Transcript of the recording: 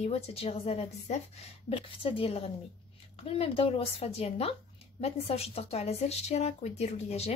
تجي غزاله بزاف بالكفته ديال الغنمي. قبل ما نبداو الوصفة ديالنا ما تنساوش تضغطوا على زر الاشتراك وديروا لي j'aime.